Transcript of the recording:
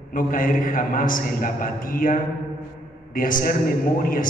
No caer jamás en la apatía de hacer memoria.